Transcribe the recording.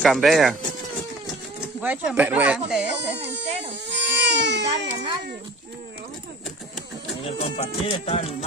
Cambea. Pero ese. Sin darle a nadie. En el compartir está el